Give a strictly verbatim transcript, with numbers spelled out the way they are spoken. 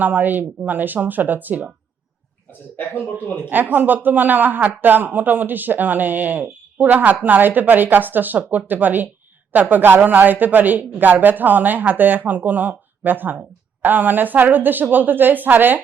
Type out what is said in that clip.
আমার এই মানে সমস্যাটা ছিল। আচ্ছা, এখন বর্তমানে কি? এখন বর্তমানে আমার হাতটা মোটামুটি স- মানে পুরো হাত নাড়াইতে পারি, কাজটা সব করতে পারি, তারপর গাড়ও নাড়াইতে পারি, গাড় ব্যথাও নাই, হাতে এখন কোনো ব্যথা নেই। আহ, মানে স্যারের উদ্দেশ্যে বলতে চাই, স্যারে।